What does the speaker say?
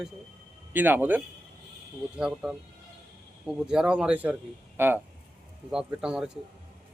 কি নাম ওদের? বুধিয়া কোটাল, ও বুধিয়ারাও মারিছে আর কি। হ্যাঁ। বাপ বেটা মারেছে।